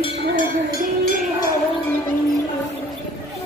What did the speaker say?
Hare Hare.